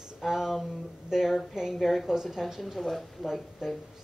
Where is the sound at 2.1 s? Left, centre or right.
Centre.